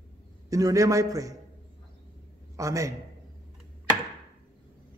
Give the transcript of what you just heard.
In your name I pray. Amen.